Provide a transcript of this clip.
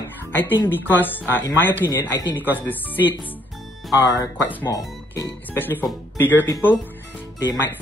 I think because, in my opinion, I think because the seats are quite small, okay, especially for bigger people, they might